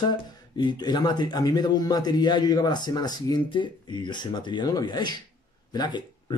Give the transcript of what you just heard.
Y a mí me daba un material, yo llegaba la semana siguiente y yo ese material no lo había hecho. ¿Verdad? Que